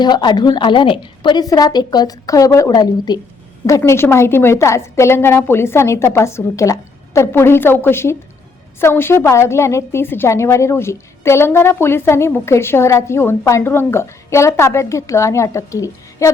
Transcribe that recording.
आढळून आल्याने परिसरात एकच खळबळ उडाली होती. घटनेची माहिती मिळताच तेलंगणा पोलिसांनी तपास सुरू केला. तर पुढील चौकशीत संशय बाळगल्याने 30 जानेवारी रोजी तेलंगणा पोलिसांनी मुखेड शहरात येऊन पांडुरंग याला ताब्यात घेतलं आणि अटक केली. या.